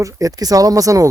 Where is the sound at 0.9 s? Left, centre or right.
Right.